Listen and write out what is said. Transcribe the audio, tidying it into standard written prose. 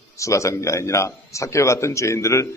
수가성 여인이나 삭개오 같은 죄인들을